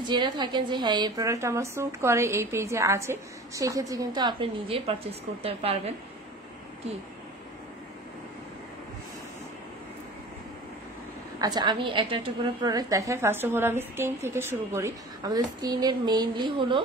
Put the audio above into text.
জেনে থাকেন যে হ্যাঁ, এই প্রোডাক্ট আমার স্যুট করে, এই পেজে আছে, সেক্ষেত্রে কিন্তু আপনি নিজেই পারচেস করতে পারবেন। কি আচ্ছা, আমি একটা একটা করে প্রোডাক্ট দেখাই। First of all আমি স্কিন থেকে শুরু করি। আমাদের স্কিনের মেইনলি হলো